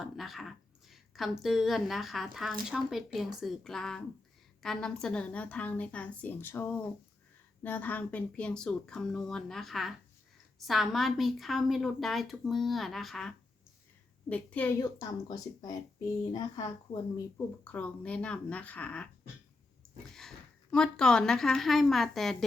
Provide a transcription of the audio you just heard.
นะคะ คำเตือนนะคะ ทางช่องเป็นเพียงสื่อกลาง การนำเสนอแนวทางในการเสี่ยงโชค แนวทางเป็นเพียงสูตรคำนวณนะคะ สามารถมีเข้าไม่หลุดได้ทุกเมื่อนะคะ เด็กที่อายุต่ำกว่า 18 ปีนะคะ ควรมีผู้ปกครองแนะนำนะคะ งวดก่อนนะคะให้มาแต่